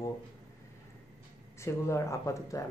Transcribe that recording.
সেগুলো আর আপাতত।